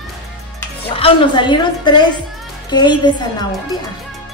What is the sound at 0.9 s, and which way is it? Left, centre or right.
A woman's voice, centre.